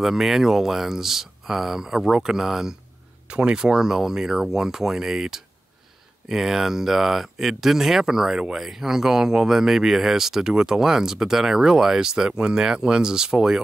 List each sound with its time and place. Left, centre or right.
0.0 s speech: centre